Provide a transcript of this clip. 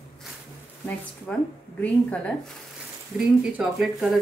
Next one green colour, గ్రీన్కి chocolate colour.